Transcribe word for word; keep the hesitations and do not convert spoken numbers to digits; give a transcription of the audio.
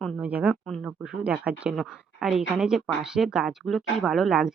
অন্য জায়গায় অন্য পশু দেখার জন্য। আর এখানে যে পাশে গাছগুলো কি ভালো লাগছে।